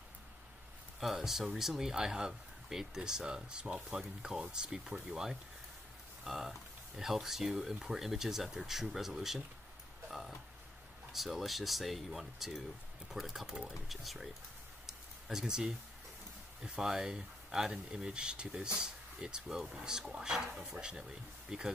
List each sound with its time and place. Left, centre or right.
0.9 s speech: centre
11.1 s speech: centre
14.9 s a sound: centre
16.6 s speech: centre